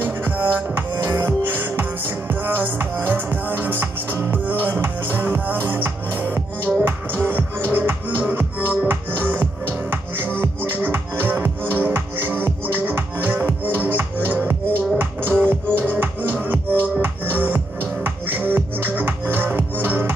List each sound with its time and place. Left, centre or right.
0.0 s music: right